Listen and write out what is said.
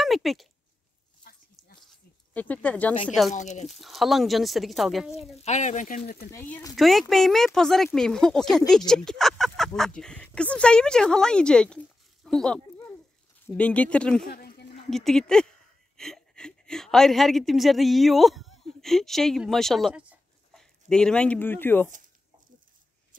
Ekmek. Ekmek de canı istedi. Al. Halan canı istedi, git al gel. Hayır, ben kendim getiririm. Köy ekmeği mi pazar ekmeği mi? O kendi yiyecek. Kızım sen yemeyeceksin, halan yiyecek. Allah'ım. Ben getiririm. Gitti gitti. Hayır, her gittiğimiz yerde yiyor. Şey gibi maşallah. Değirmen gibi büyütüyor.